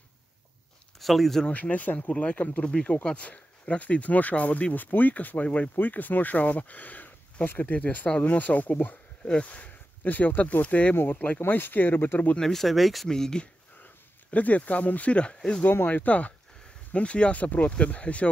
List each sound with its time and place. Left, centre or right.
0.9 s speech: centre
1.5 s speech: left
9.2 s speech: left
11.0 s speech: left
12.4 s speech: centre
13.1 s speech: centre
14.3 s speech: left
15.9 s speech: left